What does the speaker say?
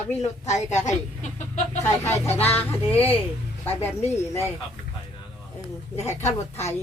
มีรถไถก็ให้ ไถไร่ไถนาหั้นเด้ไปแบบนี้เลย ขับรถไถนะแล้วว่า เอออย่าให้ขับรถไถ